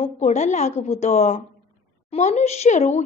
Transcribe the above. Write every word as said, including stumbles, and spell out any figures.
ಕೊಡಲಾಗುವುದು. ಮನುಷ್ಯರು.